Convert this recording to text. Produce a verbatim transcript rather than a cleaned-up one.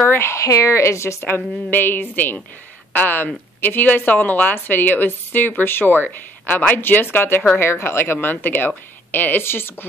Her hair is just amazing. Um, if you guys saw in the last video, it was super short. Um, I just got to her haircut like a month ago, and it's just